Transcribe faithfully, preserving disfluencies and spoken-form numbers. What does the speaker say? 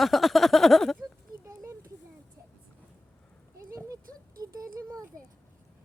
Tut gidelim prenses. Elimi tut gidelim hadi.